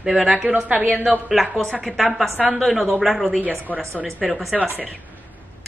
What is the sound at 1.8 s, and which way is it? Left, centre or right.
A woman's voice, centre.